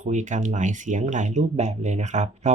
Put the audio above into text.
คุยกันหลายเสียงหลายรูปแบบเลยนะครับเรา